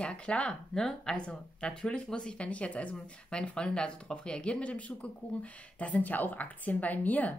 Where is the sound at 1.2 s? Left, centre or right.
Left.